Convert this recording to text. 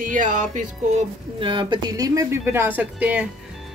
आप इसको पतीली में भी बना सकते हैं।